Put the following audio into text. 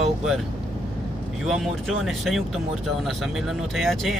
ઉપર યુવા મોરચો અને સંયુક્ત મોરચાઓના સંમેલનો થયા છે.